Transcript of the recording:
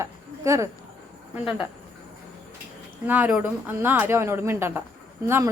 കയറ്, മിണ്ടണ്ട. എന്നാ ആരും അവനോട് മിണ്ടണ്ട. ഇന്ന് നമ്മൾ.